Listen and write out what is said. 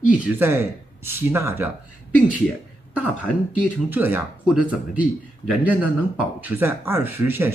一直在吸纳着，并且大盘跌成这样或者怎么地，人家呢能保持在20日线。